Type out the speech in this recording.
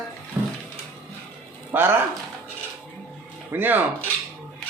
പറ കുഞ്ഞോ.